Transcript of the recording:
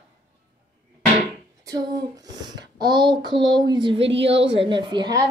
To all Chloe's videos, and if you haven't.